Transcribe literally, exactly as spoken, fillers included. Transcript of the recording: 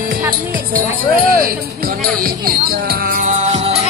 สองเอ๋ยก็นี่พี่ชาย